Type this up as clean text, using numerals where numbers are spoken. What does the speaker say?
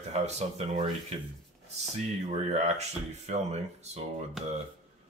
To have something where you could see where you're actually filming. So with the